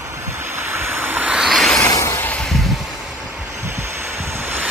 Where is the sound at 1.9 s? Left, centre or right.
Left.